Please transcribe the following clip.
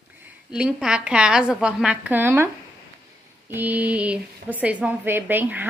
Limpar a casa, vou arrumar a cama. E vocês vão ver bem